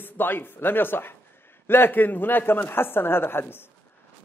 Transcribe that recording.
ضعيف لم يصح، لكن هناك من حسن هذا الحديث.